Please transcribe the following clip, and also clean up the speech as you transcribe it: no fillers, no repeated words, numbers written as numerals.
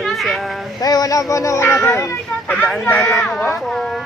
Siya. Tay, wala pa na, wala pa. Padaan-daan lang po ako.